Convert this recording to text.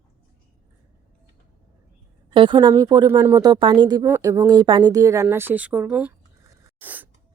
এখন আমি পরিমাণ মতো পানি দিব এবং এই পানি দিয়ে রান্না শেষ করব।